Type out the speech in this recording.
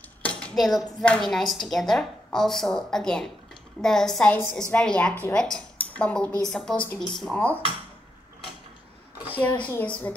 They look very nice together. Also, again, the size is very accurate. Bumblebee is supposed to be small. Here he is with